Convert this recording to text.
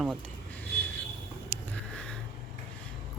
মধ্যে।